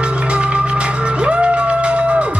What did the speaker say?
Woo!